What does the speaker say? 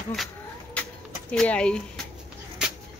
ये आई।